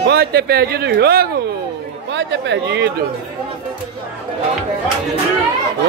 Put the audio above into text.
Pode ter perdido o jogo? Pode ter perdido.